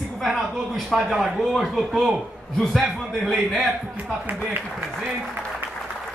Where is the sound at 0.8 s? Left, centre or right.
Centre.